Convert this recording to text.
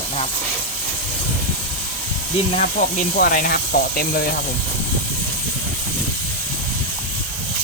นะครับ ดินนะครับ พวกดินพวกอะไรนะครับเกาะเต็มเลยครับผม